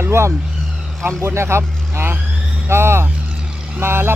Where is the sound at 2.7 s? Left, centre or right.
Right.